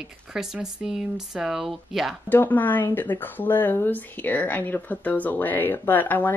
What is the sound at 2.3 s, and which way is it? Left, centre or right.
Speech, left.